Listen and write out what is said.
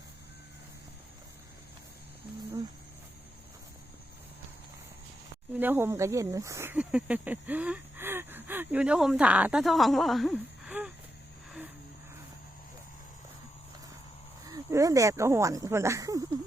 อยู่ในห่มก็เย็น อยู่ในห่มถาตาทองบ่ อยู่ในแดดก็ห่อนพุ่นน่ะ